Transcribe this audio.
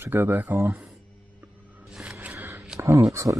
To go back on. Kind of looks like